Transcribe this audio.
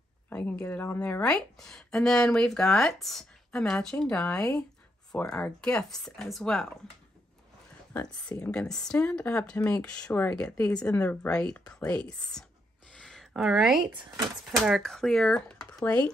If I can get it on there right. And then we've got a matching die for our gifts as well. Let's see, I'm going to stand up to make sure I get these in the right place. All right, let's put our clear plate.